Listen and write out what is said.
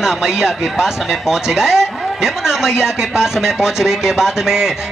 मैया के पास में पहुंच गए। यमुना मैया के पास में पहुंचने के बाद में।